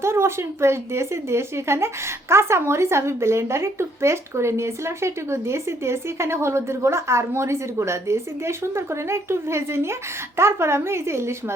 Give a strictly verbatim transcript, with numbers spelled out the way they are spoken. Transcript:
রসুন পেস্ট দিয়েছি, দিয়েছি এখানে কাঁচা মরিচ আমি ব্লেন্ডারে একটু পেস্ট করে নিয়েছিলাম, সেটুকু দিয়েছি। দিয়েছি এখানে হলুদের গুঁড়া আর মরিচের গুঁড়া দিয়েছি, দিয়ে সুন্দর করে না একটু ভেজে নিয়ে তারপর আমি এই যে ইলিশ মাছ।